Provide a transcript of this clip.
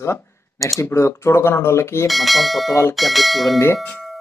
Next ఇప్పుడు చూడకుండా వాళ్ళకి మొత్తం కొత్త వాళ్ళకి అందరికి చూడండి.